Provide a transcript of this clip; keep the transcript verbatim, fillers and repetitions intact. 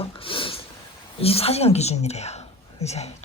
이십사 시간 기준이래요. 이제.